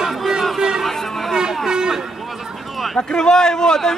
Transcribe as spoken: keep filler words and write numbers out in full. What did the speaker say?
Накрывай его, Давид!